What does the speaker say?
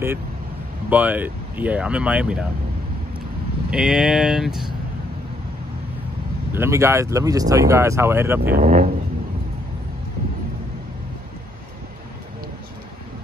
But yeah, I'm in Miami now. And let me just tell you guys how I ended up here.